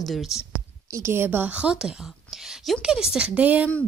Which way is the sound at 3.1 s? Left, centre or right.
Right.